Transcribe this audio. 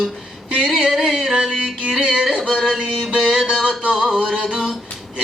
ಹಿರಿಯರೇ ಇರಲಿ, ಕಿರಿಯರೇ ಬರಲಿ, ಭೇದವ ತೋರದು.